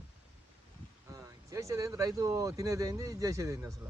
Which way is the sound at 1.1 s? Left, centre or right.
Centre.